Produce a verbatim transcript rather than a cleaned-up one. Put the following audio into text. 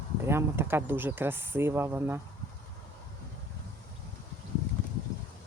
Прямо така дуже красива вона.